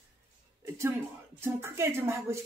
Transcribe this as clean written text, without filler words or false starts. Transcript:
좀 크게 좀 하고 싶.